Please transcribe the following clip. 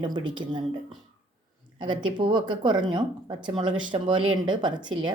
പിടിക്കുന്നുണ്ട്. അകത്തിപ്പൂവൊക്കെ കുറഞ്ഞു. പച്ചമുളക് ഇഷ്ടം പോലെയുണ്ട്, പറിച്ചില്ല.